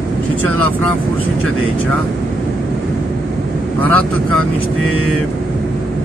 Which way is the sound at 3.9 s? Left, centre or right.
Right.